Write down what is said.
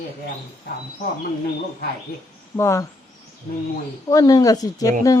แดงตามข้อมันหนึ่งลงไทายดิ บ่ หนึ่งหน่วย โอ้หนึ่งก็สิ71